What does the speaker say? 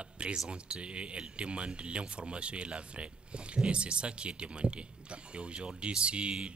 Présente et elle demande l'information et la vraie. Et c'est ça qui est demandé. Et aujourd'hui, si